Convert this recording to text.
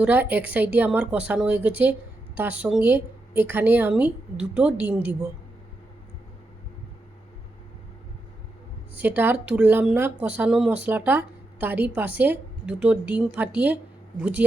ওরা এক সাইডে আমার কষানো হয়ে গেছে, তার সঙ্গে এখানে আমি দুটো ডিম দিব। সেটা আর তুললাম না, কষানো মশলাটা তারই পাশে দুটো ডিম ফাটিয়ে ভুজিয়া।